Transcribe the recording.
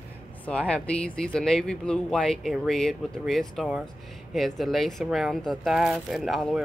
So I have these. These are navy blue, white, and red with the red stars. It has the lace around the thighs and all the way